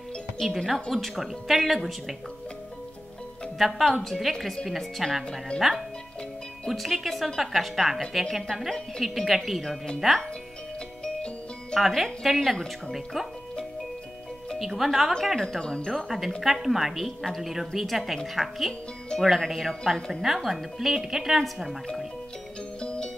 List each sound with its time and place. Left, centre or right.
0.4 s a woman's voice: centre
3.5 s a woman's voice: centre
11.8 s a woman's voice: centre
12.9 s a woman's voice: centre
14.6 s a woman's voice: centre
15.4 s speech: centre
15.9 s a woman's voice: centre
22.8 s music: centre